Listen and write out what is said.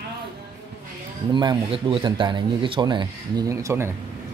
Nó mang một cái đuôi thần tài này như cái số này, như những cái số này này.